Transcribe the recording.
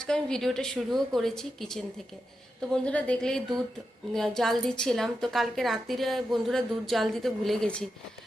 আজকে আমি ভিডিওটা শুরুও করেছি কিচেন থেকে। তো বন্ধুরা দেখলেই দুধ জাল দিচ্ছিলাম। তো কালকে রাত্রিরে বন্ধুরা দুধ জাল দিতে ভুলে গেছি।